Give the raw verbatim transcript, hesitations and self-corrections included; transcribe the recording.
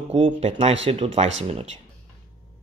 Около петнайсет до двайсет минути.